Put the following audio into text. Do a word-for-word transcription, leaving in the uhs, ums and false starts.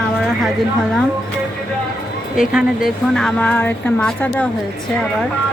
আবার হাজির হলাম। এখানে দেখুন আমার একটা মাচা দেওয়া হয়েছে আবার।